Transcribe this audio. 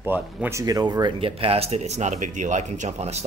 But once you get over it and get past it, it's not a big deal. I can jump on a